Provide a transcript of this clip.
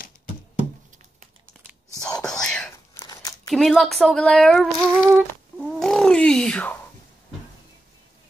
Solgaleo. Give me luck, Solgaleo.